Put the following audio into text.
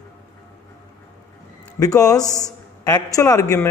Because actual argument.